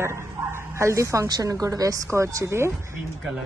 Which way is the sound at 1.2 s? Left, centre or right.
Right.